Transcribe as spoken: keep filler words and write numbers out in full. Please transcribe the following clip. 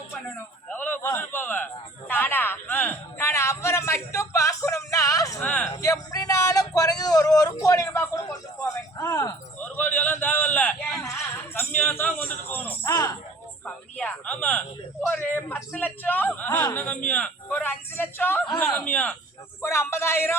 பண்ணணும். எவ்வளவு கொண்டுட்டு போவ? நானா? ஆ, நான் அவரை மட்டும் பார்க்கணும்னா ஆ. எப்படினாலும் குறைஞ்சது ஒரு ஒரு கோடி ரூபாய் கூட கொண்டு போவேன். ஒரு கோடி எல்லாம் தேவையில்ல. ஏன்னா? கம்மியா தான் கொண்டுட்டு போகணும். கம்மியா? ஆமா. ஒரு பத்து லட்சம்? ஆஹா, இன்னும் கம்மியா. ஒரு அஞ்சு லட்சம்? இன்னும் கம்மியா. ஒரு ஐம்பதாயிரம்.